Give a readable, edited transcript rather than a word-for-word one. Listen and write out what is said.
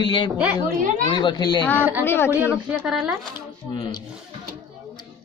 पूरी बखिल। हाँ, पूरी बखिया कराला।